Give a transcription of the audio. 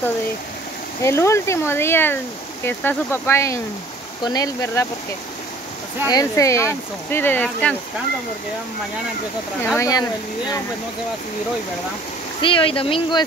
El último día que está su papá con él, ¿verdad? Porque o sea, él se... Sí, de descanso. De descanso, porque ya mañana empiezo a trabajar. Mañana. Pero el video pues no se va a subir hoy, ¿verdad? Sí, hoy domingo.